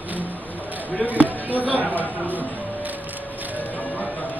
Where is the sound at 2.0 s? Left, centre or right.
Left.